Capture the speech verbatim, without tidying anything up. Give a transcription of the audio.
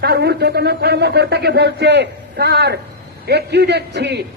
তার ঊর্ধ্বতন কর্মকর্তাকে বলছে, স্যার, এ কি দেখছি?